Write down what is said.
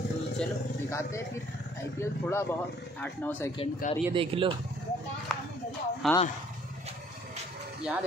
तो चलो दिखाते हैं फिर आईपीएल थोड़ा बहुत 8-9 सेकंड का। और ये देख लो, हाँ यहाँ।